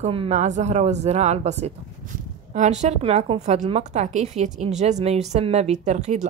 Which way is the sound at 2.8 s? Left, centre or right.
Right.